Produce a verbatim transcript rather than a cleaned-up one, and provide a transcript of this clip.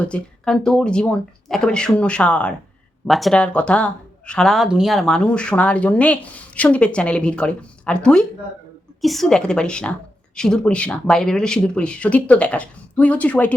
হচ্ছে, কারণ তোর জীবন একেবারে শূন্য সার। বাচ্চাটার কথা সারা দুনিয়ার মানুষ শোনার জন্যে সন্দীপের চ্যানেলে ভিড় করে, আর তুই কিচ্ছু দেখাতে পারিস না, সিঁদুর পরিস না, বাইরে বেরোলে সিঁদুর পরিস, সতীত্ব দেখাস। তুই হচ্ছে সুয়াইটি।